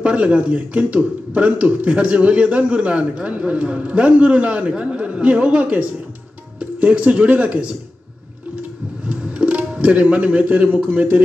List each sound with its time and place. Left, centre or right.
0.0 s a man's voice: right
9.0 s music: centre
10.9 s a man's voice: right